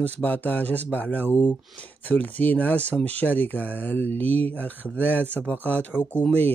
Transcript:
2017 أصبح له ثلثين أسهم الشركة اللي أخذت صفقات حكومية.